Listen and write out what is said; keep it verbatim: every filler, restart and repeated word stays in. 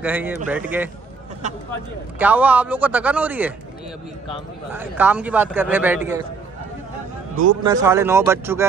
गए ये बैठ गए। क्या हुआ आप लोगों को थकन हो रही है? नहीं, अभी काम की बात काम की बात कर रहे हैं, बैठ गए। धूप में साढ़े नौ बज चुका है।